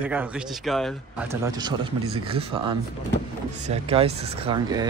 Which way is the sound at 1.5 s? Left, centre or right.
Centre.